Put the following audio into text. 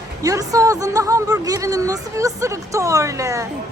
Yarısı ağzında hamburgerinin, nasıl bir ısırıktı öyle?